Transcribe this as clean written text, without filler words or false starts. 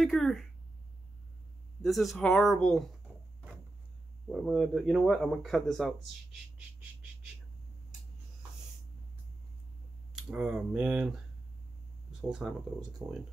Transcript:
Sticker. This is horrible. What am I going to do? You know what? I'm going to cut this out. Oh man. This whole time I thought it was a coin.